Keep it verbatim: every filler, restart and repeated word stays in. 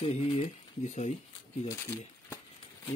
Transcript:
से ही ये घिसाई की जाती है।